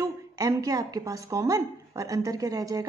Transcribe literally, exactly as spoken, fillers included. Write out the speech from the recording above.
M क्या आपके पास common, और अंदर क्या रह जाएगा?